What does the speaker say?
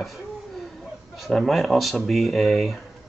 So that might also be a